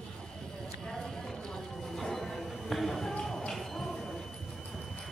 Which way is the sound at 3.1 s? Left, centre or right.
Centre.